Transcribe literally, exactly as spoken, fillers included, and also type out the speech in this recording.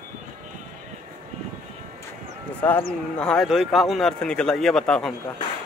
तो साहब नहाए धोए का उन अर्थ निकला ये बताओ हमका।